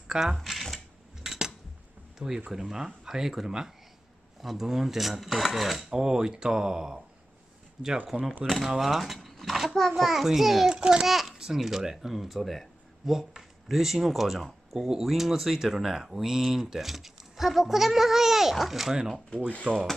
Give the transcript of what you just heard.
か。どういう車？速い車？あ、ブーンってなってて。おー、いった。じゃあこの車は？パパ、かっこいいね。次これ。次どれ？うん、それ。わ、レーシングカーじゃん。ここウイングついてるね。ウィーンって。パパ、これも速いよ。え、速いの？おー、いった。